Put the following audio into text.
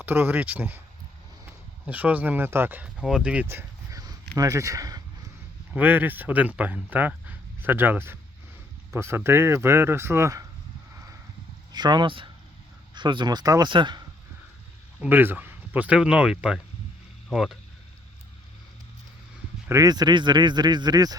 Трьохрічний. І що з ним не так? О, дивіться. Значить, виріс один пагін, так? Саджалось. Посадив, виросло. Що у нас? Що з ним сталося? Обрізав. Пустив новий пагін. От. Ріс, ріс, ріс, ріс, ріс.